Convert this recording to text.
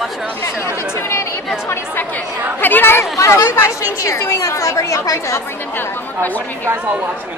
Watch her on the show. You have to tune in April 22nd. How do you guys think she's doing on Celebrity Apprentice? I'll bring them down. One more What are you guys all watching?